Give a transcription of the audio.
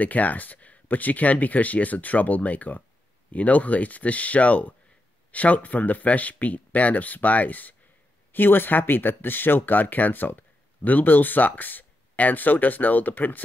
The cast, but she can because she is a troublemaker. You know who hates this show? Shout from the Fresh Beat Band of Spies. He was happy that the show got cancelled. Little Bill sucks, and so does Noel the Princess.